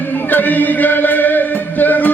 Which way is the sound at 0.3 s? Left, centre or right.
Left.